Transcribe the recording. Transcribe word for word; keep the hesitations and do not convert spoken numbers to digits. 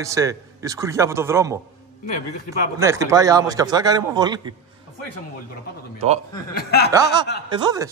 Σε η σκουριά από το δρόμο. Ναι, επειδή χτυπάει από Ναι, χτυπάει άμμος και αυτά, κάνει αμμοβολή. Αφού έχεις αμμοβολή τώρα, πάτα το μία. Το... Α, α, εδώ δες.